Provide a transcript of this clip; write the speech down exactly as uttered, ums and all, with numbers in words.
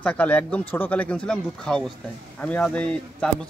কালে একদম ছোটো কালে কিনছিলাম দুধ খাওয়া অবস্থায়। আমি আজ এই চার বছর।